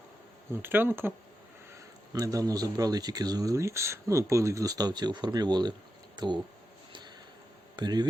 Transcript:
Внутрянка. Недавно забрали тільки з OLX. Ну, по OLX доставці оформлювали, то перевірили.